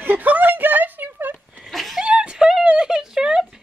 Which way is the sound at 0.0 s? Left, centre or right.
Right.